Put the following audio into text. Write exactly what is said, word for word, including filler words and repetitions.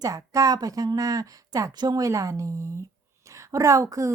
จะก้าวไปข้างหน้าจากช่วงเวลานี้ เราคือ